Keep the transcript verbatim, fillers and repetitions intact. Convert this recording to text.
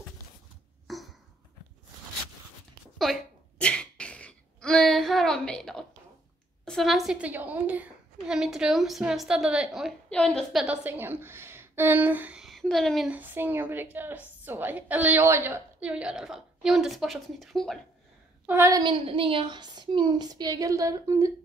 Oj. Nej, här har vi mig då. Så här sitter jag. Det här är mitt rum som jag städade. Oj, jag har inte ens bäddat sängen. Men där är min säng jag brukar sova i. Eller jag gör, jag gör det i alla fall. Jag har inte ens borstat mitt hår. Och här är min nya sminkspegel där. Om ni